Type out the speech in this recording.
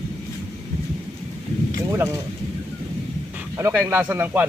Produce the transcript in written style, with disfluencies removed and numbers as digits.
Yung ulang, ano kayang lasa ng kwan?